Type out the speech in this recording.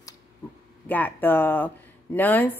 Got the non.